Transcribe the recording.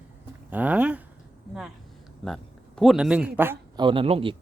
ฮะ น่ะ นั่นพูดอันหนึงไปเอานั่นลงอีก